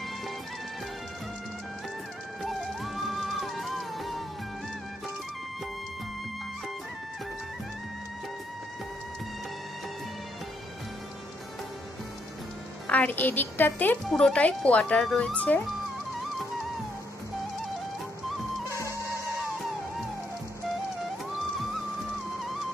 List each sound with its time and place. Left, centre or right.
2.4 s music: centre
12.8 s a woman's voice: centre
14.0 s speech: centre